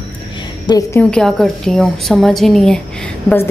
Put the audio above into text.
देखती हूँ क्या करती हूँ, समझ ही नहीं है बस।